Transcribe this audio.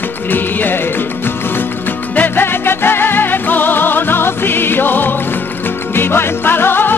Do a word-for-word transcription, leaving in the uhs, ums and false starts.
Crié. Desde que te conocí, vivo en Paloma.